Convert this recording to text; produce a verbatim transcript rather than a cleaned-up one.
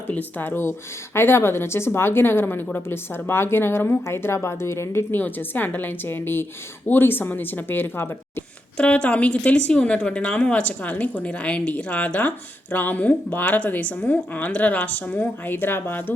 పిలుస్తారు. హైదరాబాద్ను వచ్చేసి భాగ్యనగరం అని కూడా పిలుస్తారు. భాగ్యనగరము, హైదరాబాదు ఈ రెండింటిని వచ్చేసి అండర్లైన్ చేయండి, ఊరికి సంబంధించిన పేరు కాబట్టి. తర్వాత మీకు తెలిసి ఉన్నటువంటి నామవాచకాలని కొన్ని రాయండి. రాధ, రాము, భారతదేశము, ఆంధ్ర రాష్ట్రము, హైదరాబాదు.